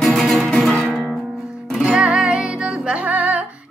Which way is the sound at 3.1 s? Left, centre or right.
Right.